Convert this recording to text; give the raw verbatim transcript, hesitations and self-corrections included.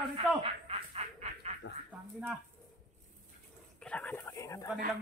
Dito! Tangina. Kailangan na mag-ingat. Kanilang.